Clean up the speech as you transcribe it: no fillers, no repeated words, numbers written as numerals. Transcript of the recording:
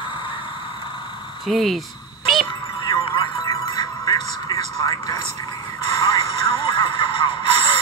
Jeez. Beep! You're right, Duke. This is my destiny. I do have the power.